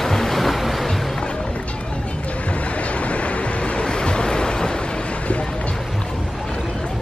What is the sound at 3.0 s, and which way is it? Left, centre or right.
Vehicle, left.